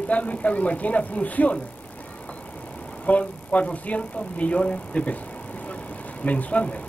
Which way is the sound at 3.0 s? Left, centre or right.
Left.